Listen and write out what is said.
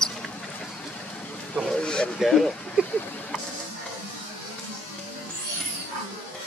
Ôi, em kéo.